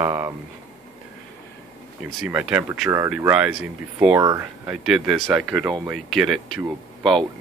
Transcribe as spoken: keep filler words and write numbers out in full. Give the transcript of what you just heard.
Um, you can see my temperature already rising. Before I did this, I could only get it to about